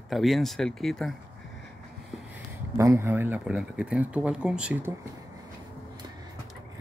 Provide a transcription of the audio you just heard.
Está bien cerquita. Vamos a verla por dentro. Aquí tienes tu balconcito.